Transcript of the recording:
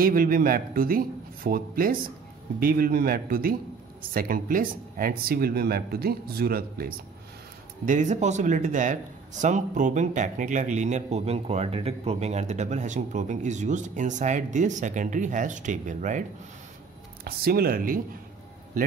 A will be mapped to the fourth place, B will be mapped to the second place, and C will be mapped to the 0th place. There is a possibility that some probing technique like linear probing, quadratic probing and the double hashing probing is used inside the secondary hash table, right? Similarly,